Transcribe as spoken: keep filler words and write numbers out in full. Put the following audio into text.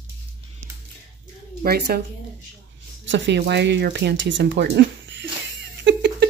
Right, Soph? Sophia, why are your panties important?